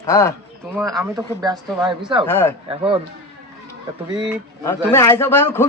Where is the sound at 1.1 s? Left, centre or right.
Centre.